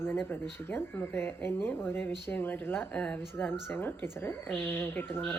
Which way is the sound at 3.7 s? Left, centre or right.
Left.